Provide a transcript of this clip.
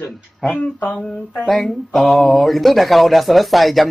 Hah? Ting tong teng tong. Itu udah kalau udah selesai jam.